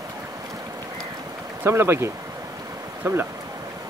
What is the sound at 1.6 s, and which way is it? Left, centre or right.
Speech, right.